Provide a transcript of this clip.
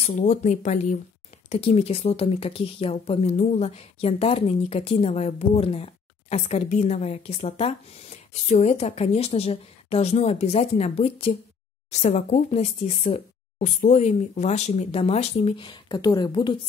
Кислотный полив такими кислотами, каких я упомянула, янтарная, никотиновая, борная, аскорбиновая кислота. Все это, конечно же, должно обязательно быть в совокупности с условиями вашими домашними, которые будут.